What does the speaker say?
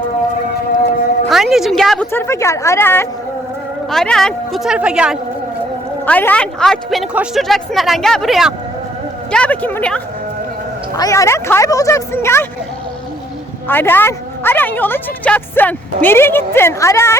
Anneciğim gel bu tarafa gel Aren. Aren bu tarafa gel. Aren artık beni koşturacaksın Aren, gel buraya. Gel bakayım buraya. Ay Aren kaybolacaksın, gel. Aren, Aren yola çıkacaksın. Nereye gittin Aren?